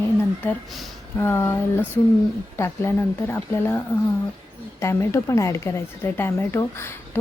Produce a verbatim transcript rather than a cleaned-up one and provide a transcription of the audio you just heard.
नंतर लसूण टाकल्यानंतर आपल्याला टॅमॅटो पण ॲड करायचं. तर टॅमॅटो.